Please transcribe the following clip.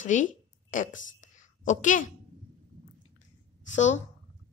3x. Okay, so.